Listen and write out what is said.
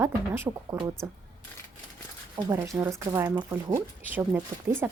Нашу кукурудзу. Обережно розкриваємо фольгу, щоб не пектися.